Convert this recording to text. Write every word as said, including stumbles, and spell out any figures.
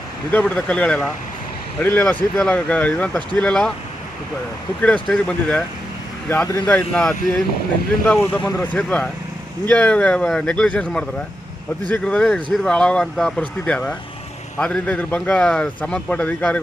ಬಿದ್ದೋಗ್ಬಿಟ್ಟಿದೆ ಕಲ್ಲುಗಳೆಲ್ಲ. ಅಡಿಲೆಲ್ಲ ಸೇತುವೆ ಎಲ್ಲ ಗ- ಇರೋಂಥ ಸ್ಟೀಲೆಲ್ಲ ತುಕ್ಕಿಡೋ ಸ್ಟೇಜಿಗೆ ಬಂದಿದೆ ಇದು. ಆದ್ದರಿಂದ ಇದನ್ನ ಅತಿ ಇದರಿಂದ ಉಳ್ದ ಬಂದ್ರೆ ಸೇತುವೆ ಹಿಂಗೆ ನೆಗ್ಲಿಜೆನ್ಸ್ ಮಾಡ್ತಾರೆ, ಅತಿ ಶೀಘ್ರದಲ್ಲಿ ಸೇತುವೆ ಹಾಳಾಗುವಂಥ ಪರಿಸ್ಥಿತಿ ಅದ. ಆದ್ದರಿಂದ ಇದ್ರ ಭಂಗ ಸಂಬಂಧಪಟ್ಟ ಅಧಿಕಾರಿಗಳು.